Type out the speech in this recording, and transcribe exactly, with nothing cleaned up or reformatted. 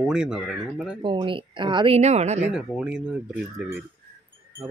പോണി എന്നാ പറയുന്നത് നമ്മുടെ. പോണി, ആ, അത് ഇനമാണല്ലേ? പോണി എന്ന ബ്രീഡിന്റെ പേര്.